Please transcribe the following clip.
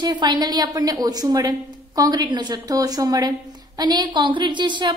Finally આપણને ઓછું મળે, કોન્ક્રીટનો જથ્થો ઓછો મળે અને કોન્ક્રીટ જે છે.